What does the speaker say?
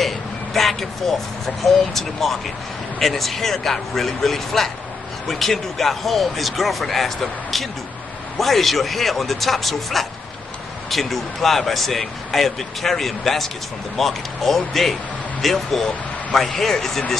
Back and forth from home to the market, and his hair got really, really flat. When Kindu got home, his girlfriend asked him, "Kindu, why is your hair on the top so flat?" Kindu replied by saying, "I have been carrying baskets from the market all day. Therefore, my hair is in this